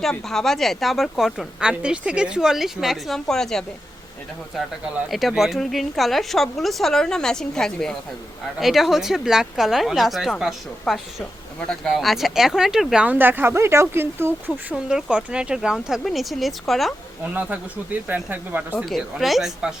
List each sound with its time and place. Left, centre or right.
0.0 s a woman's voice: centre
5.0 s a woman's voice: centre
13.1 s speech: right
14.8 s a woman's voice: centre
18.1 s speech: right
18.9 s a woman's voice: centre